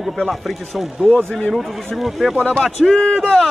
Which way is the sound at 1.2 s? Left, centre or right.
Left.